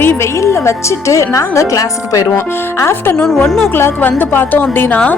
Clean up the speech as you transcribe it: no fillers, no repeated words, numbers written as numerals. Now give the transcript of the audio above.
வெயில்ல வச்சுட்டு நாங்க கிளாஸுக்கு போயிடுவோம். ஆஃப்டர்நூன் 1 o'clock வந்து பார்த்தோம் அப்படின்னா.